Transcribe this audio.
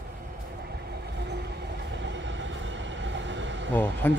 한.